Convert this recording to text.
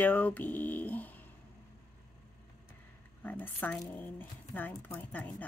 Adobe, I'm assigning 9.99.